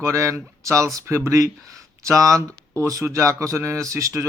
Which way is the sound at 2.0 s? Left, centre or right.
Right.